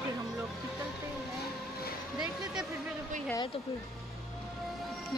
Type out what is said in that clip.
फिर हम लोग निकलते हैं, देख लेते हैं फिर भी अगर कोई है तो फिर।